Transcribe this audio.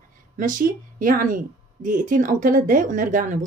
ماشي، يعني دقيقتين أو 3 دقايق ونرجع نبص.